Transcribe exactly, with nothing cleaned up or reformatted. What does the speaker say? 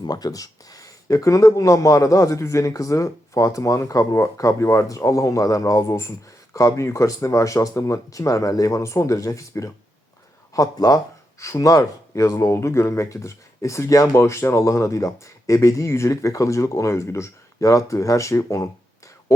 Bulunmaktadır. Yakınında bulunan mağarada Hazreti Hüseyin'in kızı Fatıma'nın kabri, kabri vardır. Allah onlardan razı olsun. Kabrin yukarısında ve aşağısında bulunan iki mermer levhanın son derece nefis bir hatla şunlar yazılı olduğu görülmektedir. Esirgeyen, bağışlayan Allah'ın adıyla. Ebedi yücelik ve kalıcılık ona özgüdür. Yarattığı her şey onun.